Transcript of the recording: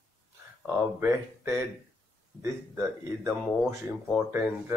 Wastage, this is the most important.